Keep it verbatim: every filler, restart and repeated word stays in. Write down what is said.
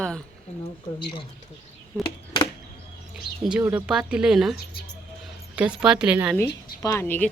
पुन्हा उकळून घ्यावं थोडं. जेवढं पातेलं आहे ना, त्याच पातेल्याने आम्ही पाणी घेतलं.